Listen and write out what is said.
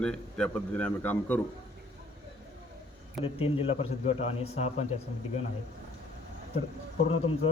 त्या पद्धतीने आम्ही काम करू. 3 जिल्हा परिषद गट आणि 6 पंचायत समिती गण आहेत, तर पूर्ण तुमचं.